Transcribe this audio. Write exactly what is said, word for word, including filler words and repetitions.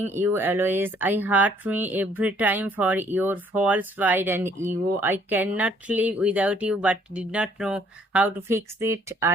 You always. I hurt me every time for your false pride and ego. I cannot live without you, but did not know how to fix it.